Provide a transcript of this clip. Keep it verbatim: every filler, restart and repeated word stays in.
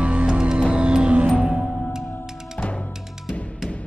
(no speech)